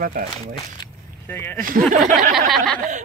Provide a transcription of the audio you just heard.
About that, Emily? Dang it.